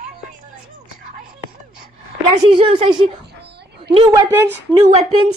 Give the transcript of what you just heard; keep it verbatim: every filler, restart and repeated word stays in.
I see Zeus, I see new weapons, new weapons.